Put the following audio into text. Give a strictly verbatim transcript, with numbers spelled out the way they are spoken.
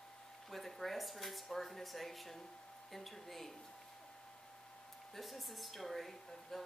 With a grassroots organization intervened. This is the story of Lily.